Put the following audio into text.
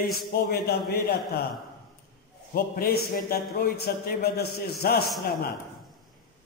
Исповеда верата во Пресвета Троица треба да се засрамат.